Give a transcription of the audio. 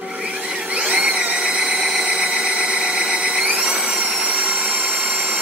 (no speech)